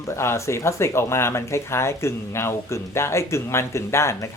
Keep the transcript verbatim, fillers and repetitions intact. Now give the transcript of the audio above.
สีพลาสติกออกมามันคล้ายๆ กึ่งเงากึ่งด้านไอ้กึ่งมันกึ่งด้านนะครับ